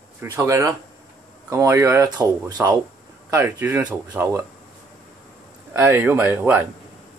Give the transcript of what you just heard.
仲抽緊啦。咁我呢個咧徒手，家庭主張徒手嘅。唉，如果唔係好難。